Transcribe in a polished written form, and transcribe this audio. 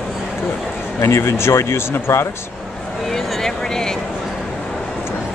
Good. And you've enjoyed using the products? We use it every day.